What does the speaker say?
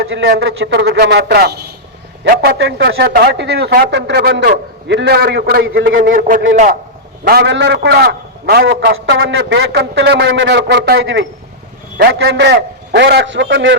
ಜಿಲ್ಲೆ ಅಂದ್ರೆ ಚಿತ್ರದುರ್ಗ ಮಾತ್ರ. 78 ವರ್ಷ ದಾಟಿದೀವಿ ಸ್ವಾತಂತ್ರ್ಯ ಬಂದು, ಇಲ್ಲಿಯವರೆಗೂ ಕೂಡ ಈ ಜಿಲ್ಲೆಗೆ ನೀರು ಕೊಡ್ಲಿಲ್ಲ. ನಾವೆಲ್ಲರೂ ಕೂಡ ನಾವು ಕಷ್ಟವನ್ನೇ ಬೇಕಂತಲೇ ಮೈ ಮೇಲೆ ಹೇಳ್ಕೊಳ್ತಾ ಇದೀವಿ. ಯಾಕೆಂದ್ರೆ ಬೋರ್ ಹಾಕ್ಸ್ಬೇಕು, ನೀರು.